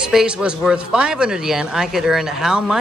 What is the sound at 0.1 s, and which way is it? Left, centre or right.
Speech, centre.